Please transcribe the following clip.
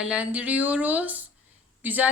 Değerlendiriyoruz. Güzel.